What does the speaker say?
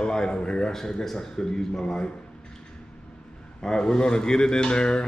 Light over here. I guess I could use my light. All right, we're gonna get it in there.